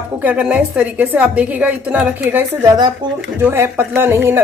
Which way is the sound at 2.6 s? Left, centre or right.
Right.